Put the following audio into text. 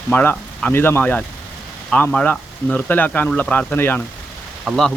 മഴ അമിതമായാൽ ആ മഴ നിർത്തലാക്കാനുള്ള പ്രാർത്ഥനയാണ് അള്ളാഹു.